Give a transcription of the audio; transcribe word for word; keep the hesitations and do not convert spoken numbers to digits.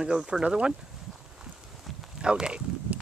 Go for another one? Okay.